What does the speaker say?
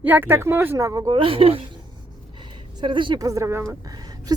Jak tak można w ogóle? No właśnie. Serdecznie pozdrawiamy.